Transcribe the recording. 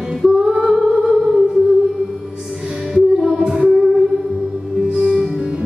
All those little pearls.